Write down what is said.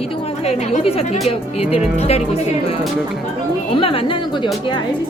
이동하세요. 여기서 대기하고 얘들은 기다리고 있을 거예요. 오케이, 오케이. 엄마 만나는 곳 여기야. 알지?